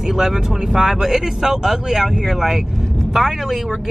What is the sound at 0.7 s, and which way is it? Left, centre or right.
Speech, right.